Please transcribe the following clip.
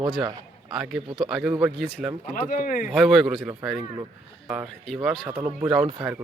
মজা। আগে দুবার গিয়েছিলাম, কিন্তু ভয় ভয় করেছিলাম ফায়ারিংগুলো। আর এবার 97 রাউন্ড ফায়ার।